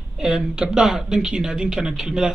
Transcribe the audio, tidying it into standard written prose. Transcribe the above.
Gabdhaha dhankiina adinkana kelmadaas.